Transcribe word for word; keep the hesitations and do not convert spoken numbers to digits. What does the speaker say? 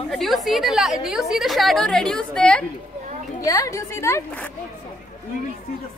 Do you see the li- do you see the shadow reduce there? Yeah, do you see that? We will see the.